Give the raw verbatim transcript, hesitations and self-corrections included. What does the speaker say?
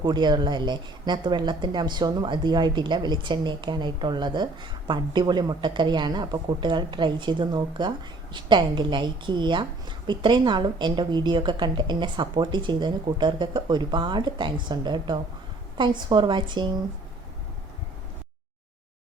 കൂടിയുള്ളതല്ലേ, ഇതിനകത്ത് വെള്ളത്തിന്റെ അംശമൊന്നും അധികമായിട്ടില്ല, വെളിച്ചെണ്ണയൊക്കെയാണ് ഇട്ടുള്ളത്. അപ്പോൾ അടിപൊളി മുട്ടക്കറിയാണ്. അപ്പോൾ കൂട്ടുകാർ ട്രൈ ചെയ്ത് നോക്കുക. ഇഷ്ടമായെങ്കിൽ ലൈക്ക് ചെയ്യുക. അപ്പോൾ ഇത്രയും നാളും എന്റെ വീഡിയോ ഒക്കെ കണ്ട് എന്നെ സപ്പോർട്ട് ചെയ്തതിന് കൂട്ടുകാർക്കൊക്കെ ഒരുപാട് thanks ഉണ്ട് കേട്ടോ. Thanks for watching.